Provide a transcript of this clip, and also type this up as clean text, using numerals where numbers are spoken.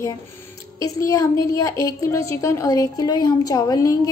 है। इसलिए हमने लिया 1 किलो चिकन और 1 किलो ही हम चावल लेंगे।